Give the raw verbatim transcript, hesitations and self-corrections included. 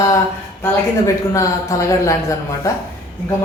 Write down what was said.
తల కింద పెట్టుకున్న తలగడ లాంటిది అనమాట. ఇంకా.